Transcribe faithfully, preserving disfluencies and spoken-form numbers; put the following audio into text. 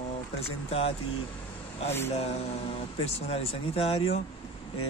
Presentati al personale sanitario.